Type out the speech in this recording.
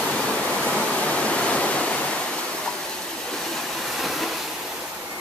(no speech)